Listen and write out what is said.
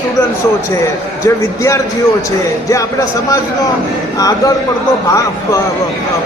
સ્ટુડન્ટ્સો છે, જે વિદ્યાર્થીઓ છે, જે આપણા સમાજનો આગળ પડતો.